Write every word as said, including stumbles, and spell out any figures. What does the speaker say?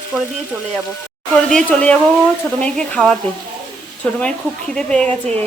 করে দিয়ে চলে যাব, করে দিয়ে চলে যাব ছোটো মেয়েকে খাওয়াতে। ছোটো মেয়ের খুব খিদে পেয়ে গেছে।